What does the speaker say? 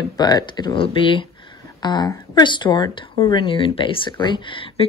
But it will be restored or renewed basically.